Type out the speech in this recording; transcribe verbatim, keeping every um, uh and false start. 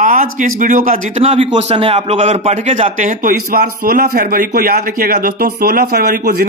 आज के इस वीडियो का जितना भी क्वेश्चन है आप लोग अगर पढ़ के जाते हैं तो इस बार सोलह फरवरी को याद रखिएगा दोस्तों, सोलह फरवरी को।